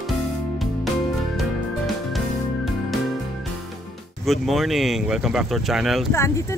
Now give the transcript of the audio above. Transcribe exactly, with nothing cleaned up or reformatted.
Good morning! Welcome back to our channel. Andito.